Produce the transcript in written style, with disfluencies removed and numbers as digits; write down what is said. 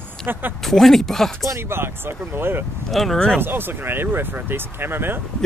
20 bucks? 20 bucks, I couldn't believe it. Unreal. So I was looking around everywhere for a decent camera mount.